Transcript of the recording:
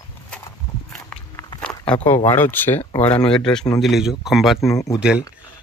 આખો વાડો જ છે. વાડાનું એડ્રેસ નોંધી લેજો, ખંભાતનું ઉધેલ.